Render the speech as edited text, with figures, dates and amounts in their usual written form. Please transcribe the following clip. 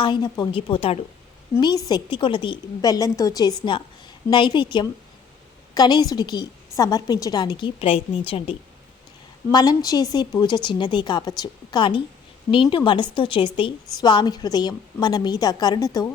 ఆయన పొంగిపోతాడు. మీ శక్తి కొలది బెల్లంతో చేసిన నైవేద్యం గణేశుడికి సమర్పించడానికి ప్రయత్నించండి. మనం చేసే పూజ చిన్నదే కావచ్చు, కానీ నిండు మనసుతో చేస్తే స్వామి హృదయం మన మీద కరుణతో.